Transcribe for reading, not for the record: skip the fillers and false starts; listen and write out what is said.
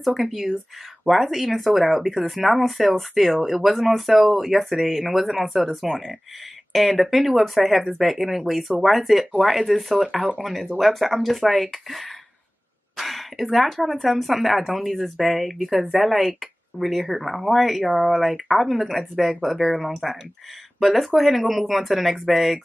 So confused. Why is it even sold out? Because it's not on sale still. It wasn't on sale yesterday and it wasn't on sale this morning. And the Fendi website have this bag anyway. So why is it sold out on this website? I'm just like, is God trying to tell me something that I don't need this bag? Because that like really hurt my heart, y'all. Like, I've been looking at this bag for a very long time. But let's go ahead and go move on to the next bag.